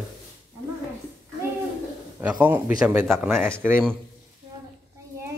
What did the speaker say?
Emang es krim. Ya kok bisa bentak kena es krim? Ya.